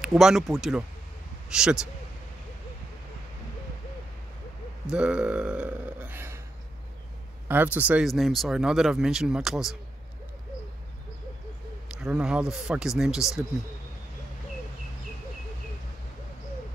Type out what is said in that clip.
Ubani ubhuti lo? Shit. I have to say his name, sorry, now that I've mentioned Maxhosa. I don't know how the fuck his name just slipped me.